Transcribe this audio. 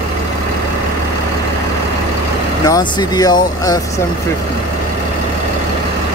Non-CDL F-750.